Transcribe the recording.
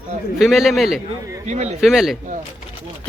Female है, mail है? Female. Female है।